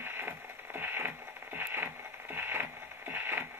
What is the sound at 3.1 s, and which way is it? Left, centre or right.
Radio, right.